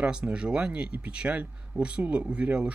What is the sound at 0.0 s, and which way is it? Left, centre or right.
Speech, centre.